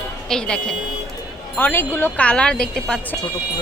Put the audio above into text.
এই যে দেখেন অনেকগুলো কালার দেখতে পাচ্ছেন। ছোট।